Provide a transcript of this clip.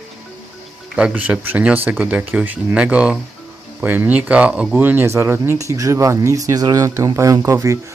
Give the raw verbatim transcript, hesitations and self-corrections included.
Także przeniosę go do jakiegoś innego pojemnika. Ogólnie zarodniki grzyba nic nie zrobią temu pająkowi.